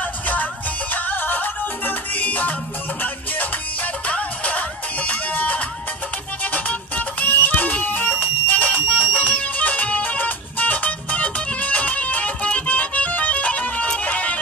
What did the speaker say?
क्या किया, रोट दिया बुता के पिया क्या क्या किया।